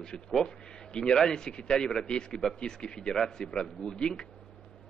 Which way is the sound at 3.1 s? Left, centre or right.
Centre.